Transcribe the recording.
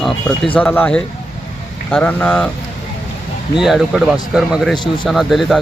प्रतिसाद आला आहे, कारण मी ॲडव्होकेट भास्कर मगरे, शिवसेना दलित.